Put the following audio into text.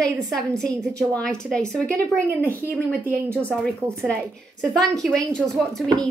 The 17th of July today. So we're going to bring in the Healing with the Angels Oracle today. So thank you, angels. What do we need?